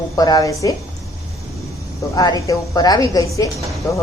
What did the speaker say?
ઉપર આવે છે. તો આ રીતે ઉપર આવી ગઈ છે. તો.